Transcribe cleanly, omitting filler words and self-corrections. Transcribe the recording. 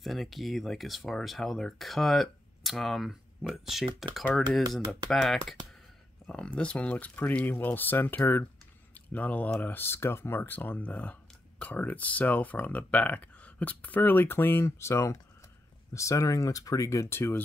Finicky, like as far as how they're cut, what shape the card is in the back. This one looks pretty well centered. Not a lot of scuff marks on the card itself or on the back. Looks fairly clean, so the centering looks pretty good too as